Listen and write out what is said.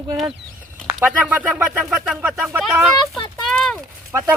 પતંગ પતંગ પતંગ પતંગ પતંગ પતંગ. પતંગ. પતંગ.